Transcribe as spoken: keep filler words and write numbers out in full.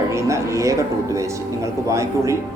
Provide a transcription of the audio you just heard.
കഴിയുന്ന ഏക tooth paste. നിങ്ങൾക്ക് വായ്ക്കുള്ളിൽ.